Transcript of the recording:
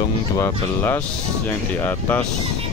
12 yang di atas.